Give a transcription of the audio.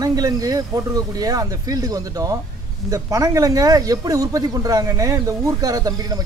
பனங்கிழங்கு போட்டிருக்கக்கூடிய அந்த ஃபீல்டுக்கு வந்துட்டோம். இந்த பனங்கிழங்கை எப்படி உற்பத்தி பண்ணுறாங்கன்னு இந்த ஊர்க்கார தம்பிக்கு நம்ம